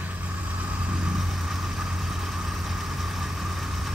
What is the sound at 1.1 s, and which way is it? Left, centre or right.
Vehicle, centre.